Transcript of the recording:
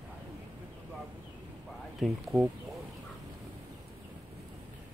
Tem coco.